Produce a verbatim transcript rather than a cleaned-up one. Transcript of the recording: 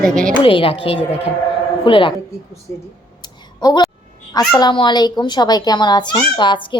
দেখেন, খুলেই রাখি, এই যে দেখেন খুলে রাখি ওগুলো। আসসালামু আলাইকুম, সবাই কেমন আছেন? তো আজকে।